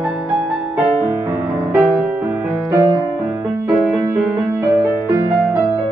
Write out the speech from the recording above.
(no speech)